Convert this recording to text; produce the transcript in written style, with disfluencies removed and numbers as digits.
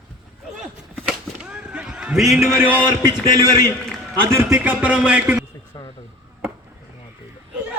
വീണ്ടും ഒരു over pitch delivery, അതിർത്തിക്കപ്പുറം അയക്കുന്നു. സിക്സ് ആണ് കേട്ടോ. മാറ്റമില്ല.